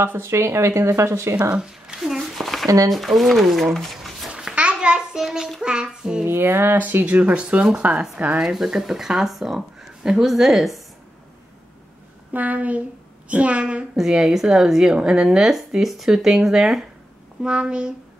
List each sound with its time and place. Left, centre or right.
0.0 s speech: right
1.5 s speech: centre
3.7 s a sound: centre
4.3 s a sound: centre
5.6 s a woman's voice: centre
6.2 s a sound: right
6.8 s speech: right
7.1 s speech: right
8.4 s a woman's voice: centre
12.3 s a woman's voice: right
13.9 s a woman's voice: centre
17.4 s a woman's voice: centre